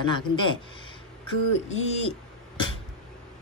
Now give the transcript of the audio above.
근데 이.